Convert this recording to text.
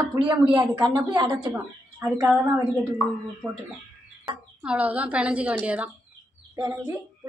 புளிய முடியாது, கண்ணை போய் அடைச்சிக்கும். அதுக்காக தான் வடிகட்டி போட்டிருக்கேன். அவ்வளவுதான், பிணைஞ்சிக்க வேண்டியதுதான். பிணைஞ்சி.